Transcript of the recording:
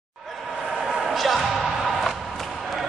Shot.